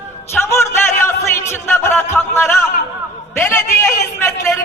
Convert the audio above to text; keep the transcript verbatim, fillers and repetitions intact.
Çamur deryası içinde bırakanlara, belediye hizmetleri.